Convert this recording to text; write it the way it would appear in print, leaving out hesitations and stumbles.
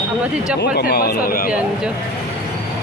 આ બધી ચપ્પલ છે 200 રૂપિયાની જો.